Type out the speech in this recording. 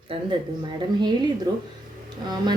ತಂದದ್ದು. ಮೇಡಮ್ ಹೇಳಿದರು.